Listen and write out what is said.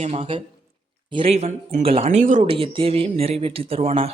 நிச்சயமாக இறைவன் உங்கள் அனைவருடைய தேவையும் நிறைவேற்றி தருவானாக.